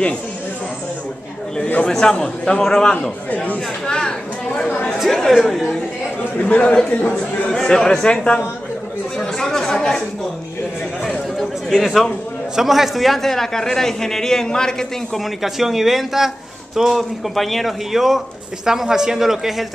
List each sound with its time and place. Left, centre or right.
1.6 s a man's voice: left
1.9 s a man's voice: centre
4.9 s speech: centre
6.4 s speech: left
6.9 s speech: left
7.5 s a man's voice: centre
11.3 s a sound: centre
12.5 s a man's voice: centre
15.4 s a man's voice: centre